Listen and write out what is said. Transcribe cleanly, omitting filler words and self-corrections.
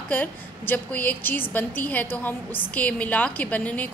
कर जब कोई एक चीज़ बनती है तो हम उसके मिला के बनने।